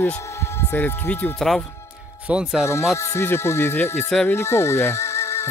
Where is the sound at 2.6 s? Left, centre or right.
Left.